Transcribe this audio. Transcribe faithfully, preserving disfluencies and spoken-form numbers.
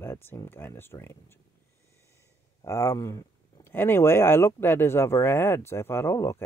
That seemed kind of strange. Um, anyway, I looked at his other ads. I thought, oh, look.